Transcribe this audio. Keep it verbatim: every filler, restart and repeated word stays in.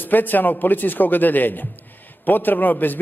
Specijalnog policijskog odeljenja potrebno je obezbijediti.